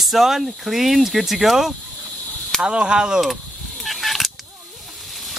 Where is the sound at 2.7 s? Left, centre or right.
Right.